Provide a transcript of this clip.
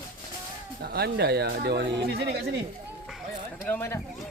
Tak pandai lah dia orang ni. Sini, sini, kat sini. Kata gambar nak.